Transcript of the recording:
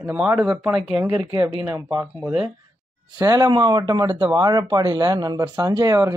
இந்த மாடு விற்பனைக்கு எங்கே இருக்குது அப்படின்னு நம்ம பார்க்கும்போது சேலம் மாவட்டம் அடுத்த வாழப்பாடியில் நண்பர் சஞ்சய் அவர்கள்.